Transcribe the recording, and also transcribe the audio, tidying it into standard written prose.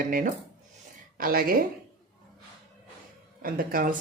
నేను. అలాగే అందుకు కావాల్సిన.